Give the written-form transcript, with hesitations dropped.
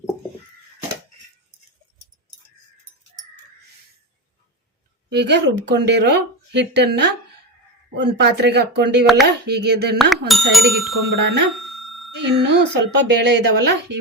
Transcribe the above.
ಈಗ ರುಬ್ಕೊಂಡಿರೋ ಹಿಟ್ಟನ್ನು ಒಂದು ಪಾತ್ರೆಗೆ ಹಾಕ್ಕೊಂಡಿವಲ್ಲ, ಈಗ ಇದನ್ನು ಒಂದು ಸೈಡಿಗೆ ಇಟ್ಕೊಂಡ್ಬಿಡೋಣ. ಇನ್ನು ಸ್ವಲ್ಪ ಬೇಳೆ ಇದಾವಲ್ಲ.